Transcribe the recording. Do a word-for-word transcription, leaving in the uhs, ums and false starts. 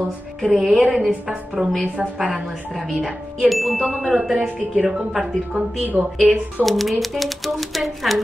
Creer en estas promesas para nuestra vida. Y el punto número tres que quiero compartir contigo es: somete tus pensamientos.